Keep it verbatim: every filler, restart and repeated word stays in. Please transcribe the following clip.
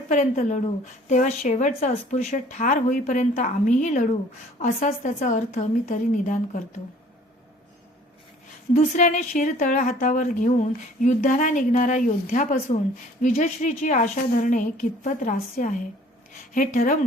पर्यंत लढू, तेव्हा शेवटचा अस्पृश्य ठार होईपर्यंत आम्हीही लढू, असाच त्याचा अर्थ मी तरी निदान करतो. दुसऱ्याचे शिर तळ हातावर घेऊन युद्धाला निघणाऱ्या योद्ध्यापासून विजयश्रीची आशा धरणे कितपत रास्त आहे हे ठरवणे.